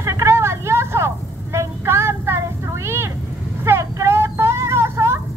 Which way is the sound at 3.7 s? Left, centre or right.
Right.